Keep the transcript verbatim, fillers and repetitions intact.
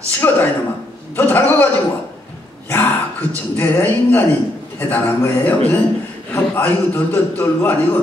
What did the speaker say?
식었다 이놈아. 더 달궈가지고 와. 야, 그쯤 돼야 인간이 대단한 거예요. 무슨 아이고 덜덜 떨고 아니고.